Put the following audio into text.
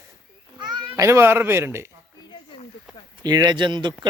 അതിന് വേറൊരു പേരുണ്ട്, ഇഴജന്തുക്കൾ.